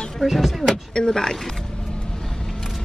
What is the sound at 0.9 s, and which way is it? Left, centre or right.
Speech, centre.